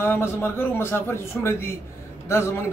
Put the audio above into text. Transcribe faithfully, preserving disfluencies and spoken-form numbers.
ملګرو، مسافر چې څومره دي، دا زمونږ.